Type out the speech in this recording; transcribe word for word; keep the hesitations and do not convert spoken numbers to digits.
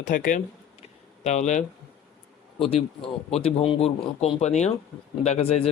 থাকে, তাহলে অতি অতি ভঙ্গুর কোম্পানিও দেখা যায় যে।